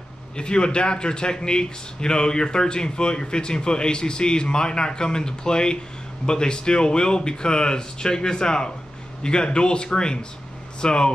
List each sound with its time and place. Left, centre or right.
0.4 s a man's voice: left